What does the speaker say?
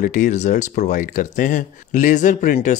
Results provide करते हैं। Laser printer.